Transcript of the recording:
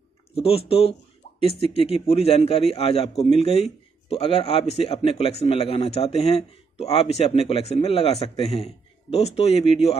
तो दोस्तों, इस सिक्के की पूरी जानकारी आज आपको मिल गई। तो अगर आप इसे अपने कलेक्शन में लगाना चाहते हैं तो आप इसे अपने कलेक्शन में लगा सकते हैं। दोस्तों, ये वीडियो।